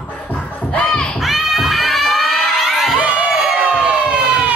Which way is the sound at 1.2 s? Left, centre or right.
Centre.